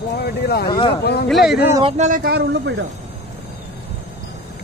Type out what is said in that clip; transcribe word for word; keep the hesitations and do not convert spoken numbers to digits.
இல்ல, இது இது ஓட்டினாலே கார் உள்ள போயிடும்.